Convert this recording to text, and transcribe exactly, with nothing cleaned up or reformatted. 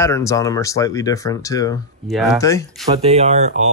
Patterns on them are slightly different too, aren't Yeah, they? but they are all.